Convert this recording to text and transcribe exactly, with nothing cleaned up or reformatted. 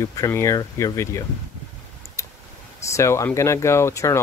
Premiere your video. So I'm gonna go turn